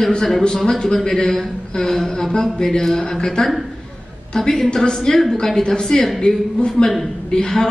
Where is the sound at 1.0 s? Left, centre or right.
Centre.